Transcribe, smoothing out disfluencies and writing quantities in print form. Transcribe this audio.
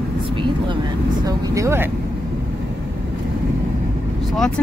Speed limit, so we do it. There's lots of